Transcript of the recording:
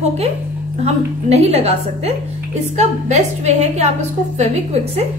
होके हम नहीं लगा सकते। इसका बेस्ट वे है कि आप इसको फेविक्विक से